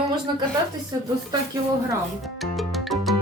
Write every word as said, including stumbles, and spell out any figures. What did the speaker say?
Можна кататися до ста кілограм.